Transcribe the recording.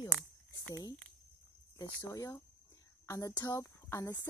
See the soil on the top, on the